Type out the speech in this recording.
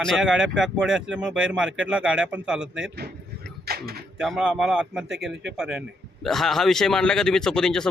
आणि या गाड्या पॅक बॉडी असल्यामुळे बाहेर मार्केटला गाड्या पण चालत नाहीत. त्यामुळे आम्हाला आत्महत्या केल्याशिवाय पर्याय नाही. हा विषय मांडला का तुम्ही चकोतींच्या?